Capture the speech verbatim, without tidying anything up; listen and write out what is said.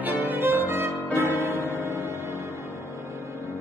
(no speech)